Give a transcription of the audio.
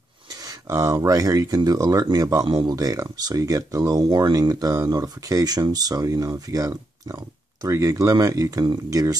Right here you can do alert me about mobile data. So you get the little warning, the notifications. So, you know, if you got, 3 gig limit, you can give your